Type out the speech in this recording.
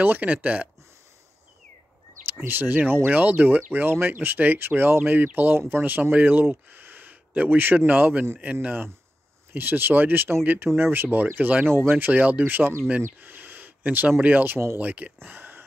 Looking at that. He says, you know, we all do it. We all make mistakes. We all maybe pull out in front of somebody a little that we shouldn't have. And he said, so I just don't get too nervous about it because I know eventually I'll do something and somebody else won't like it.